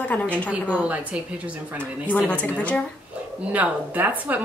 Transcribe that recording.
And people like take pictures in front of it. And you want to go take a picture? No, that's what.